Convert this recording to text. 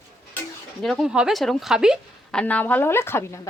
যেরকম হবে সেরকম খাবি, আর না ভালো হলে খাবি না।